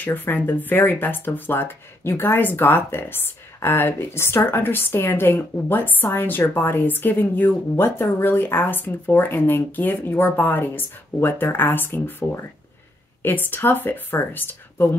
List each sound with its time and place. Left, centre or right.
0.0 s speech: left